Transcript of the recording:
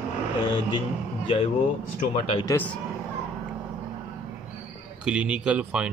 Gingivostomatitis. Clinical.